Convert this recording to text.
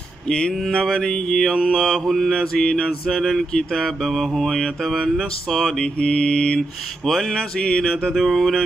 إن وليي الله الذي نزل الكتاب وهو يتولى الصالحين. والذين تدعون.